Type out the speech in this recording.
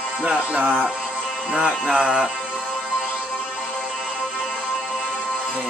Knock, knock. Knock, knock.